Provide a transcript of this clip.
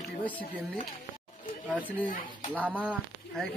Bai CPM ni chini lama hai.